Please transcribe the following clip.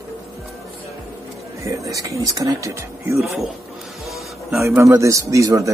Here the screen is connected. Beautiful. Now remember this, these were the